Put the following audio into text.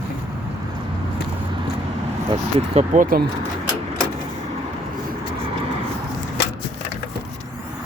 А під капотом.